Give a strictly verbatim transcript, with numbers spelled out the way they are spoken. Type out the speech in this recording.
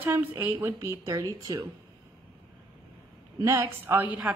Times eight would be thirty-two. Next, all you'd have